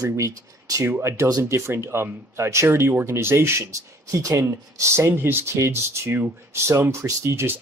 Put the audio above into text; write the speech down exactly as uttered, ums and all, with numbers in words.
week to a dozen different um, uh, charity organizations. He can send his kids to some prestigious